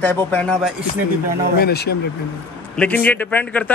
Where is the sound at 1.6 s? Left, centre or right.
Left.